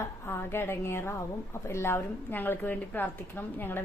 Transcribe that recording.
ആകെ ഇടങ്ങേറാവും. അപ്പോൾ എല്ലാവരും ഞങ്ങൾക്ക് വേണ്ടി പ്രാർത്ഥിക്കണം. ഞങ്ങളുടെ